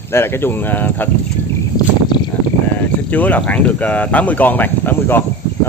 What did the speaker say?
Đây là cái chuồng thịt, sức chứa là khoảng được 80 con các bạn, 80 con.